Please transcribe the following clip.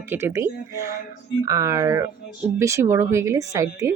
কেটে দিই, আর বেশি বড় হয়ে গেলে সাইড দিয়ে।